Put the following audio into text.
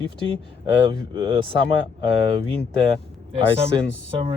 50, summer, winter, I think. Summer.